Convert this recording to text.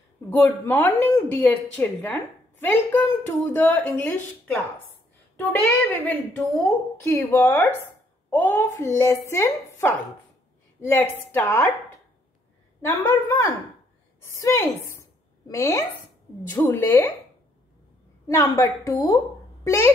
Good morning, dear children. Welcome to the English class. Today we will do keywords of lesson 5. Let's start. Number 1, swings means jhule. Number 2, play.